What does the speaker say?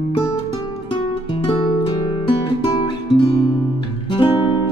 (no speech)